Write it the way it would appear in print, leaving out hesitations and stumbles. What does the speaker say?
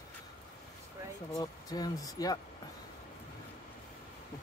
Let's have a look, James. Yeah.